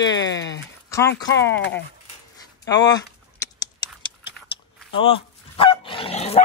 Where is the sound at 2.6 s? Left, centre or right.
Centre.